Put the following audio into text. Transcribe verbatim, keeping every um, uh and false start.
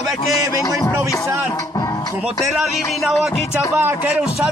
Sabes que vengo a improvisar. Como te lo he adivinado aquí, chaval, que eres un sabio.